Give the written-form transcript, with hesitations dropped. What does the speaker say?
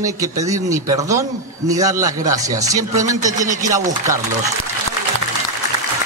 Que pedir ni perdón ni dar las gracias, simplemente tiene que ir a buscarlos.